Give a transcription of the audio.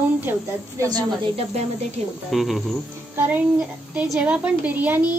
ठेवतात फ्रीजमध्ये, डब्यामध्ये ठेवतात. हम्म, हम्म, हम्म. कारण ते जेव्हा आपण बिर्याणी.